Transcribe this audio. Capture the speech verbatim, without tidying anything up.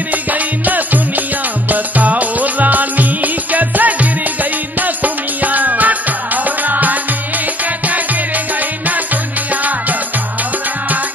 गिर गई न दुनिया, बताओ रानी कैसे गिर गई न दुनिया। बताओ रानी कैसे गिर गई न दुनिया, बताओ रानी।